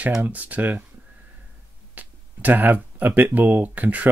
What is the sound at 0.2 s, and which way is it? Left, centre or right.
Speech, right.